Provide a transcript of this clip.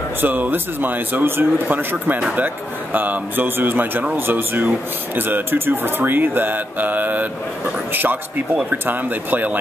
So this is my Zozu the Punisher Commander deck. Zozu is my general. Zozu is a 2/2 for 3 that shocks people every time they play a land.